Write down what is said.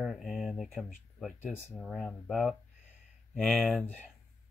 And it comes like this and around about. And